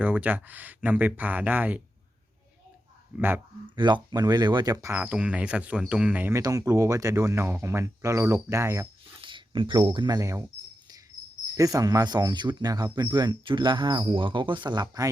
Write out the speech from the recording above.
เราจะนำไปผ่าได้ แบบล็อกมันไว้เลยว่าจะผ่าตรงไหนสัดส่วนตรงไหนไม่ต้องกลัวว่าจะโดนหน่อของมันเพราะเราหลบได้ครับ มันโผล่ขึ้นมาแล้ว เพชรสั่งมา2ชุดนะครับ เพื่อนๆชุดละ5หัวเขาก็สลับให้